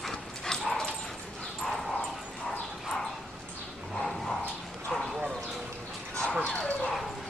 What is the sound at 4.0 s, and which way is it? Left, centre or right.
Dog, centre.